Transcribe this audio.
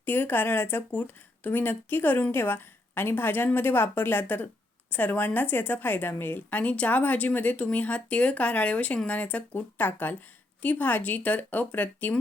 तीळ कारळाचा कूट तुम्ही नक्की करून ठेवा आणि भाज्यांमध्ये वापरला तर सर्वांनाच याचा फायदा मिळेल. आणि ज्या भाजीमध्ये तुम्ही हा तीळ कारळे व शेंगदाण्याचा कूट टाकाल ती भाजी तर अप्रतिम.